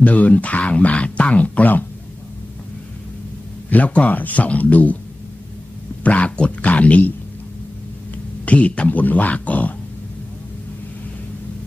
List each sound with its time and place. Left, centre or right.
0.0 s speech: centre
3.7 s speech: centre
6.0 s speech: centre
8.5 s speech: centre